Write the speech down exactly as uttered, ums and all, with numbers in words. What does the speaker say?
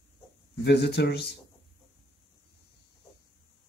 Visitors.